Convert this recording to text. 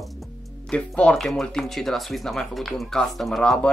De foarte mult timp cei de la Swiss n-au mai făcut un custom rubber.